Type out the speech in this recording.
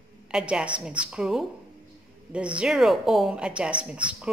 Adjustment screw, the 0 ohm adjustment screw.